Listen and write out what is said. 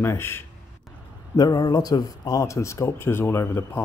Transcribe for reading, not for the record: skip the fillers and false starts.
There are a lot of art and sculptures all over the park.